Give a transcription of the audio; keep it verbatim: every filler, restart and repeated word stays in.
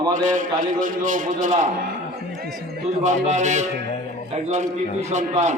আমাদের কালীগঞ্জ উপজেলা তুষভান্ডারের একজন কৃতি সন্তান।